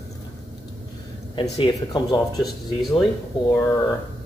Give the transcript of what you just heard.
And see if it comes off just as easily or